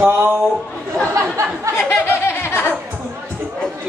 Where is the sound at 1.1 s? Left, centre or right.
Right.